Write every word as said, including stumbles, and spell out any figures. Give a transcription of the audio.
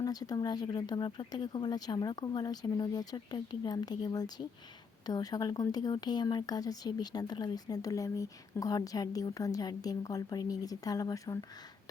আছো তোমরা? আশা করি তোমরা প্রত্যেকে খুব ভালো আছো, আমরা খুব ভালো আছি। আমি নদিয়ার ছোট্ট একটি গ্রাম থেকে বলছি। তো সকাল ঘুম থেকে উঠেই আমার কাজ হচ্ছে বিছনা তোলা। বিছনা তুলে আমি ঘর ঝাড় দিয়ে, উঠোন ঝাড় দিয়ে আমি কলপাড়ে নিয়ে গেছি থালা বাসন।